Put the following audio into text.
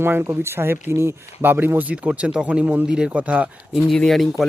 হুমায়ুন কবির সাহেব তিনি বাবরি মসজিদ করছেন, তখনই মন্দিরের কথা, ইঞ্জিনিয়ারিং কলেজ।